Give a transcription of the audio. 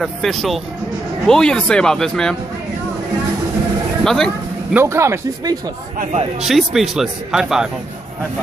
Official. What will you have to say about this, ma'am? Nothing? No comment. She's speechless. High five. She's speechless. High five. High five.